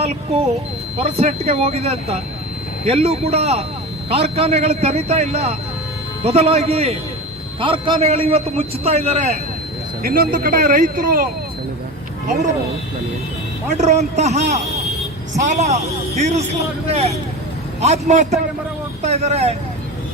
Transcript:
4%ಗೆ ಹೋಗಿದೆ ಅಂತ. ಎಲ್ಲೂ ಕೂಡ ಕಾರ್ಖಾನೆಗಳು ತೆರೀತಾ ಇಲ್ಲ. ಬದಲಾಗಿ ಕಾರ್ಖಾನೆಗಳು ಇವತ್ತು ಮುಚ್ಚುತ್ತಾ ಇದ್ದಾರೆ. ಇನ್ನೊಂದು ಕಡೆ ರೈತರು ಅವರು ಮಾಡಿರುವಂತಹ ಸಾಲ ತೀರಿಸಲಾಗದೆ ಆತ್ಮಹತ್ಯೆಗೆ ಮೊರೆ ಹೋಗ್ತಾ ಇದ್ದಾರೆ.